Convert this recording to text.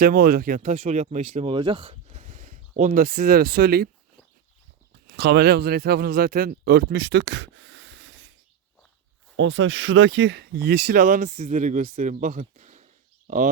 İşlemi olacak, yani taş yol yapma işlemi olacak. Onu da sizlere söyleyeyim. Kamelyamızın etrafını zaten örtmüştük. Ondan sonra şuradaki yeşil alanı sizlere göstereyim. Bakın.